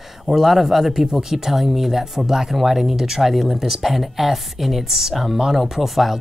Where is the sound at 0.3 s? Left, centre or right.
Centre.